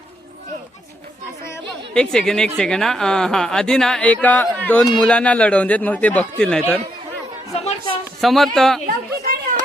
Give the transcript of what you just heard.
एक सेकंड, एक सेकंड. हा, आधी ना एका दोन मुलांना लढवून देत, मग ते बघतील नाही तर. समर्थ.